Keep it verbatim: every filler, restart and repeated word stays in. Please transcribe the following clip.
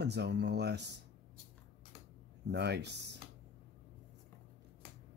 Zone, no less. Nice.